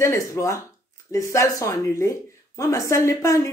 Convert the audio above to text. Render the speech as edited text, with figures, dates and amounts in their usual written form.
Un exploit. Les salles sont annulées. Moi, ma salle n'est pas annulée.